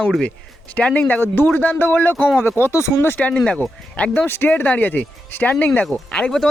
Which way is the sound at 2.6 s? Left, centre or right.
Left.